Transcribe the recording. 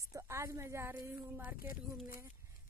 तो आज मैं जा रही हूँ मार्केट घूमने।